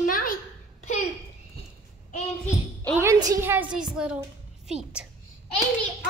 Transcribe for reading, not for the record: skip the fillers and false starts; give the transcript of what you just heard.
Might poop. And he has these little feet. And he